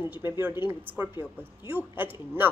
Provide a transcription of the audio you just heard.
Maybe you're dealing with Scorpio, but you had enough.